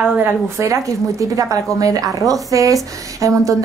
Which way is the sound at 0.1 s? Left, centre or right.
Right.